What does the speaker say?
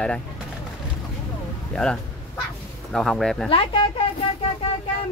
Đây. Dở lên. Đầu hồng đẹp nè. Lấy cái.